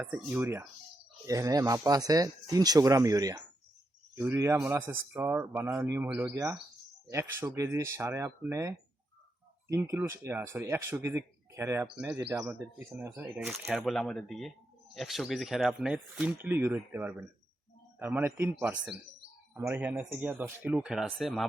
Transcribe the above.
আছে ইউরিয়া, এখানে মাপা আছে 300 গ্রাম urea. Urea molasses বানানোর নিয়ম হলো গিয়া 100 কেজি সারে আপনি 3 kilo, sorry 100 KG খেরে আপনি, যেটা আমাদের পিছনে আছে এটাকে খের বলে আমাদের দিকে, 100 কেজি খেরে আপনি 3 কিলো ইউরিয়া দিতে পারবেন, তার মানে 3%। আমার এখানে আছে গিয়া 10 কিলো খের আছে মাপ।